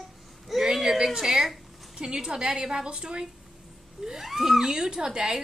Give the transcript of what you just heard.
You're in your big chair? Can you tell Daddy a Bible story? Can you tell Daddy?